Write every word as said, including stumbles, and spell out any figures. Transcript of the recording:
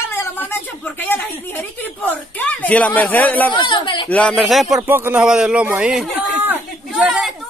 De la Mecha, porque ella era ligerito, ¿y por qué? Sí, la Mercedes, la, la Mercedes por poco no se va del lomo ahí. No, yo